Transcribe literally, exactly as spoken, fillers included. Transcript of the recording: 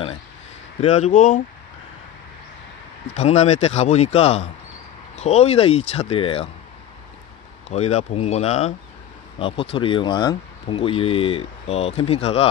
그래가지고 박람회 때 가보니까 거의 다 이 차들이에요. 거의 다 봉고나 어, 포토를 이용한 봉고 이 어, 캠핑카가.